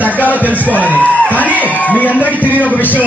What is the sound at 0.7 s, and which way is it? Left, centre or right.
A man's voice, left.